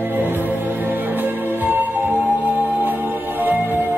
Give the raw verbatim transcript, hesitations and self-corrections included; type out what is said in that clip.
(no speech)